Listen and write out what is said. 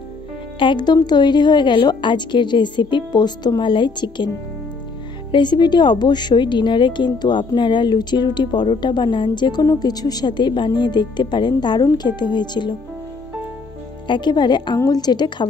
একদম তৈরি হয়ে গেল আজকের রেসিপি পোস্ত মালাই চিকেন। রেসিপিটি অবশ্যই ডিনারে কিন্তু আপনারা লুচি, রুটি, পরোটা বানান, যে কোনো কিছুর সাথেই বানিয়ে দেখতে পারেন, দারুণ খেতে হয়েছিল, একেবারে আঙুল চেটে খাওয়া।